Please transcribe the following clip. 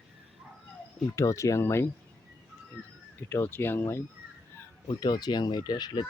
এটাও চিয়াংমাই, এটাও চিয়াংমাই, ওইটাও চিয়াংমাই। এটা আসলে।